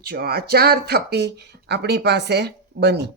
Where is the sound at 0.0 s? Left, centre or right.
Right.